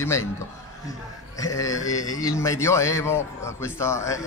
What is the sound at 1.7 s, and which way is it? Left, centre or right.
Speech, left.